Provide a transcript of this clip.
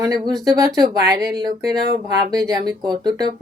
মানে বুঝতে পারছো, বাইরের লোকেরাও ভাবে যে আমি কতটা।